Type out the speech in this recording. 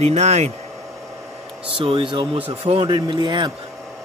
So it's almost a 400 milliamp.